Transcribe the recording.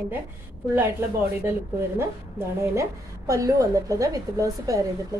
അതിന്റെ ഫുള്ളായിട്ടുള്ള ബോഡിയുടെ ലുക്ക് വരുന്നത് ഇതാണ്. അതിന് പല്ലു വന്നിട്ടുള്ളത് with blouse pair ചെയ്തിട്ടുള്ളത്.